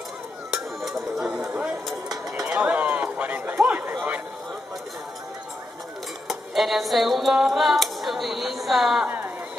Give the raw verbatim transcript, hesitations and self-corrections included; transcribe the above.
En el segundo round se utiliza.